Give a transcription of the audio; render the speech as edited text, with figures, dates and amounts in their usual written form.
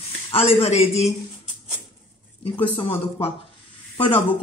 alle pareti in questo modo qua. Poi dopo.